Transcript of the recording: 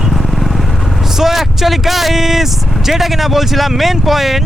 So actually guys, যেটা কিনা বলছিলাম মেন পয়েন্ট।